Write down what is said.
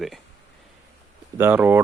ഇതാ.